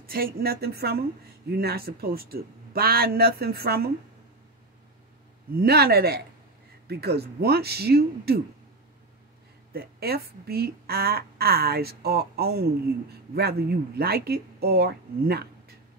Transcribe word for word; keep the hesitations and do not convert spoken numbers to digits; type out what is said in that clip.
Take nothing from them. You're not supposed to buy nothing from them. None of that. Because once you do, the F B I eyes are on you, whether you like it or not.